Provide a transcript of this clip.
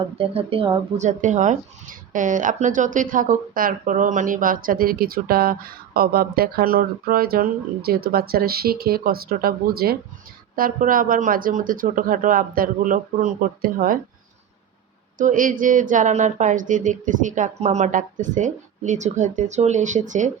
দেখাতে হয়, বুঝাতে হয়। আপনার যতই থাকুক তারপরও মানে বাচ্চাদের কিছুটা অভাব দেখানোর প্রয়োজন, যেহেতু বাচ্চারা শিখে, কষ্টটা বুঝে। তারপরে আবার মাঝে মধ্যে ছোটোখাটো আবদারগুলো পূরণ করতে হয়। তো এই যে জানালার পাশ দিয়ে দেখতেছি কাকমামা ডাকতেছে, লিচু খাইতে চলে এসেছে।